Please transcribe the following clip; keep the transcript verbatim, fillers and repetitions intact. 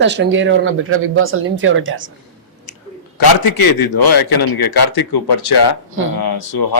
ಶೃಂಗೇರಿ ಅವ್ರನ್ನ ಬಿಟ್ರೆ big boss ಅಲ್ಲಿ ನಿಮ್ ಫೇವ್ರೇಟ್ ಯಾರು ಸರ್? ಕಾರ್ತಿಕೇ ಇದ್ದಿದ್ದು. ಯಾಕೆ ನನ್ಗೆ ಕಾರ್ತಿಕ್ ಪರಿಚಯ. ಸೊ.